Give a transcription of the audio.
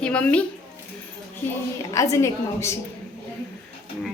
ही mummy, ही अजून एक मावशी.